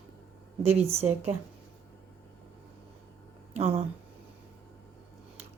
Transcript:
Дивіться, яке. Воно.